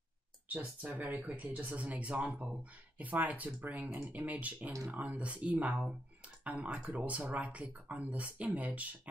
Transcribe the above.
Just so very quickly, just as an example, if I had to bring an image in on this email, I could also right click on this image.